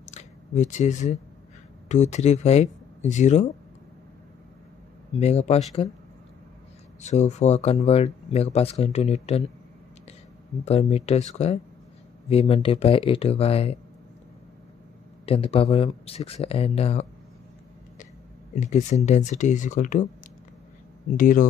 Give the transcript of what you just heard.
which is 2350 megapascal. So for convert megapascal into Newton per meter square, we multiply it by 10 to the power 6, and now increase in density is equal to d rho.